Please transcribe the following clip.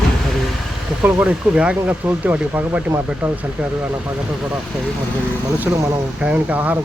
మరి కుక్కలు కూడా ఎక్కువ వేగంగా తోలితే వాటికి పగబట్టి మా బిడ్డలు చంపారు అన్న పగతో కూడా వస్తాయి. మరి మనుషులు మనం టైంకి ఆహారం.